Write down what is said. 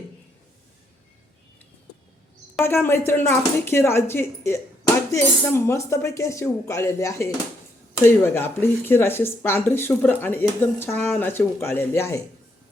बघा मैत्रिणी, आपली खीर आजी अगदी एकदम मस्तपैकी अशी उकाळलेली आहे. तरी बघा, आपली ही खीर अशी पांढरी शुभ्र आणि एकदम छान अशी उकाळलेली आहे.